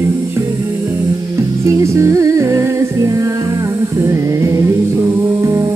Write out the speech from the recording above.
心事向谁说？